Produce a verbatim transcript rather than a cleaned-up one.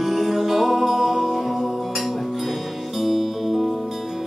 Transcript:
Feel okay.